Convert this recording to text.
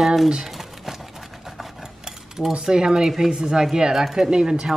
And we'll see how many pieces I get. I couldn't even tell.